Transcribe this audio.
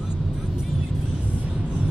(no speech)